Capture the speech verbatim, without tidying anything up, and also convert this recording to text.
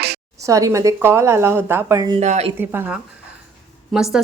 Sorry, मध्ये call आला होता, पण अ, इथे पहा मस्त.